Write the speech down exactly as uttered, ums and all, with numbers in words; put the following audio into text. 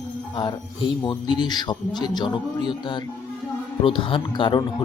আর এই মন্দিরের সবচেয়ে জনপ্রিয়তার প্রধান কারণ।